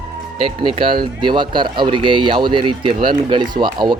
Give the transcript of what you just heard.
Technical Diwakar ಅವರಿಗೆ ಯಾವುದೇ ರೀತಿ ರನ್ ಗಳಿಸುವ ಅವಕಾಶ.